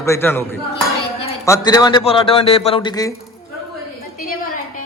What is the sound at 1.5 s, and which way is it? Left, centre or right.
A man's voice, centre.